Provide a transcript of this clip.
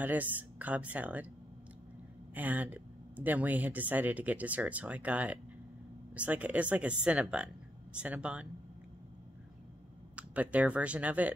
Lettuce Cobb salad, and then we had decided to get dessert, so I got, it's like a Cinnabon, but their version of it.